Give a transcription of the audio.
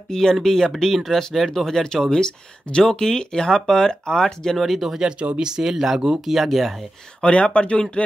PNB FD interest rate 2024, जो कि यहाँ पर 8 जनवरी 2024 से लागू किया गया है। और यहाँ पर जो इंटरेस्ट